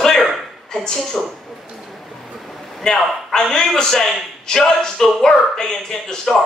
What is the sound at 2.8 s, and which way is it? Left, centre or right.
Speech, centre.